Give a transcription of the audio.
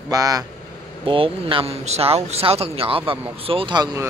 3, 4, 5, 6, 6 thân nhỏ và một số thân.